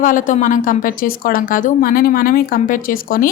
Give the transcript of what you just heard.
వాళ్ళతో మనం కంపేర్ చేసుకోవడం కాదు, మనని మనమే కంపేర్ చేసుకొని.